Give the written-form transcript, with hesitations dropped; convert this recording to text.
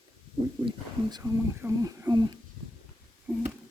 อุ้ย อุ้ย มึงส่อง มึงส่อง มึงส่อง มึง